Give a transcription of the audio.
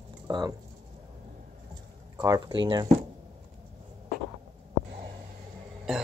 Carb cleaner.